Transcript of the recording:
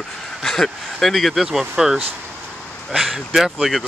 They need to get this one first. Definitely get the